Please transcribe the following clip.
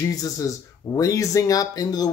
Jesus is raising up into the